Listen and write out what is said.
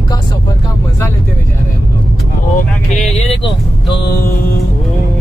का सफर का मजा लेते हुए जा रहे हैं हम लोग। ओके, ये देखो तो।